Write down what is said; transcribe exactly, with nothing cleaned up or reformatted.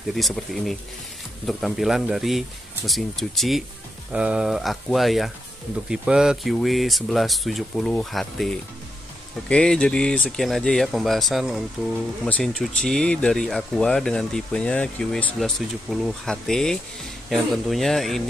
Jadi seperti ini untuk tampilan dari mesin cuci eh, Aqua ya, untuk tipe Q W sebelas tujuh puluh H T. Oke, jadi sekian aja ya pembahasan untuk mesin cuci dari Aqua dengan tipenya Q W sebelas tujuh puluh H T, yang tentunya ini